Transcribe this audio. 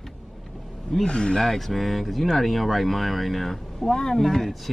You need to relax, man, because you're not in your right mind right now. Why am I?